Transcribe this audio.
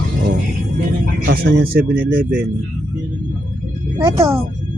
Oh. Asan yung 7-Eleven? Ito.